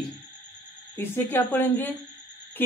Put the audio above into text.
इसे क्या पढ़ेंगे?